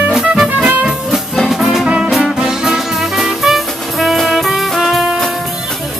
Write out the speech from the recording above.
(no speech)